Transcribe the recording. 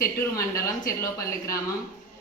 సెట్టూరు మండలం చెర్లోపల్లి గ్రామం.